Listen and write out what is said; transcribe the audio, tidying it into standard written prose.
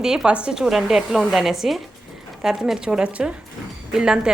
ఇది ఫస్ట్ చూడండి ఎట్లా ఉందనేసి, తర్వాత మీరు చూడొచ్చు ఇల్లంతా.